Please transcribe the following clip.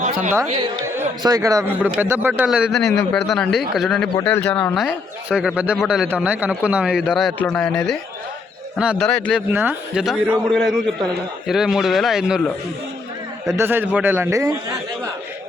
సంత. సో ఇక్కడ ఇప్పుడు పెద్ద పొట్టేలు అయితే నేను పెడతానండి. ఇక్కడ చూడండి, పొట్టేలు చాలా ఉన్నాయి. సో ఇక్కడ పెద్ద పొట్టేలు అయితే ఉన్నాయి. కనుక్కుందాం ఇవి ధర ఎట్లా ఉన్నాయి అనేది. అన్న, ధర ఎట్లా చెప్తుందా జత? 23,500 చెప్తాను. 23,500. పెద్ద సైజు పొట్టేలు అండి.